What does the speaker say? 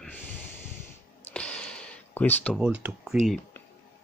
Questo volto qui.